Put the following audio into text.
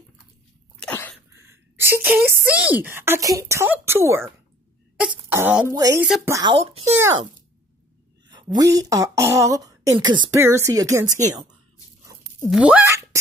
She can't see. I can't talk to her. It's always about him. We are all in conspiracy against him. What?